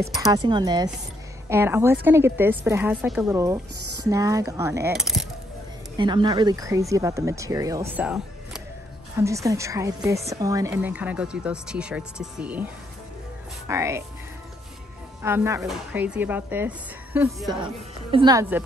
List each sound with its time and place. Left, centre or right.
0.3 s a woman's voice: centre
4.9 s speech: centre
5.9 s a woman's voice: centre
13.7 s a woman's voice: centre
15.2 s a woman's voice: centre